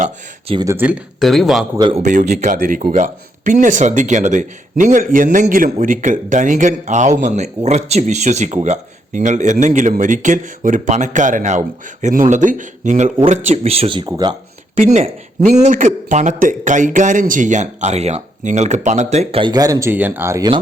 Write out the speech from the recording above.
ജീവിതത്തിൽ തെറിവാക്കുകൾ ഉപയോഗിക്കാതിരിക്കുക. പിന്നെ ശ്രദ്ധിക്കേണ്ടത്, നിങ്ങൾ എന്നെങ്കിലും ഒരിക്കൽ ധനികൻ ആവുമെന്ന് ഉറച്ചു വിശ്വസിക്കുക. നിങ്ങൾ എന്നെങ്കിലും ഒരിക്കൽ ഒരു പണക്കാരനാവും എന്നുള്ളത് നിങ്ങൾ ഉറച്ച് വിശ്വസിക്കുക. പിന്നെ നിങ്ങൾക്ക് പണത്തെ കൈകാര്യം ചെയ്യാൻ അറിയണം. നിങ്ങൾക്ക് പണത്തെ കൈകാര്യം ചെയ്യാൻ അറിയണം.